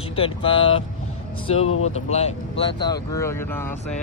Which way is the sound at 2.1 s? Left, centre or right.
Centre.